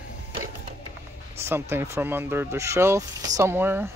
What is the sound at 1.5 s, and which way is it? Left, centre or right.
Speech, centre.